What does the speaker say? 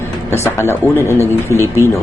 na sa kalaunan ay naging Filipino.